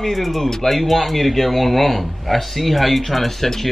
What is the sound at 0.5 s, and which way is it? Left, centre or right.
Speech, centre.